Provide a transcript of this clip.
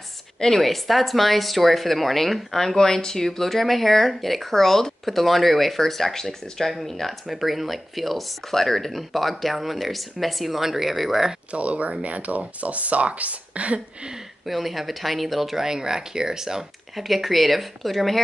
Anyways, that's my story for the morning. I'm going to blow dry my hair, get it curled, put the laundry away first actually, because it's driving me nuts. My brain like feels cluttered and bogged down when there's messy laundry everywhere. It's all over our mantle. It's all socks. We only have a tiny little drying rack here, so I have to get creative. Blow dry my hair.